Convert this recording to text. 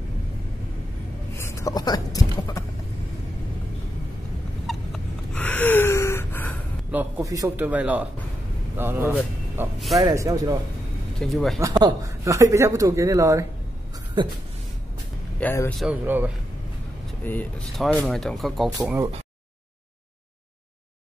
ꯂꯥꯛꯑꯣ, coffee shop ꯇ ꯚꯥꯏ, ꯂꯥꯛꯑꯣ꯫ ꯂꯥꯛꯑꯣ, ꯂꯥꯛꯑꯣ꯫ ꯍꯣꯏ, ꯚꯥꯏ꯫ ꯂꯥꯛꯑꯣ, fried rice ꯌꯥꯎꯁꯤ ꯂꯥꯛꯑꯣ꯫ Thank you, ꯚꯥꯏ꯫ ꯂꯥꯛꯑꯣ, ꯂꯥꯛꯑꯣ, ꯑꯩ ꯄꯩꯁꯥ ꯄꯨꯊꯣꯛꯀꯦꯅꯦ, ꯂꯥꯛꯑꯣꯅꯦ꯫ ꯌꯥꯔꯦ ꯚꯥꯏ, ꯆꯧꯁꯤ ꯂꯥꯛꯑꯣ ꯚꯥꯏ꯫ ꯑꯩ ꯊꯋꯥꯏ ꯅꯨꯡꯉꯥꯏꯇꯕ ꯈꯔ ꯀꯥꯎꯊꯣꯛꯅꯕ꯫